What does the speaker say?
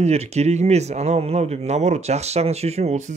Керек емес, анау мынау деп, наоборот, жақсы жағын шешу. Ол сіз.